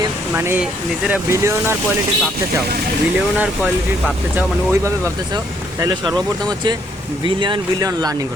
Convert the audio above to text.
মানে নিজেরা billionaire quality ভাবতে চাও, বিলিয়নার কোয়ালিটি ভাবতে চাও, মানে ওইভাবে ভাবতে চাও, তাহলে সর্বপ্রথম হচ্ছে billion billion learning.